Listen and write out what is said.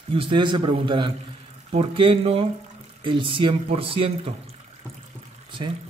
Y ustedes se preguntarán, ¿por qué no el 100%? ¿Sí?